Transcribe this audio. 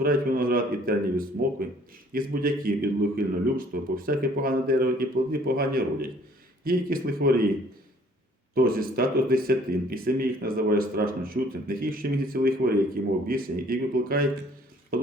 Збирають виноград і терні від смокви, і з будяків, і ухильнолюбства, бо всяке погане дерево і плоди погані родять. Є якісь лихварі, то зі 100, то з 10, і самі їх називають страшно чути, які щомісяці лихварі, які мов біси, і викликають.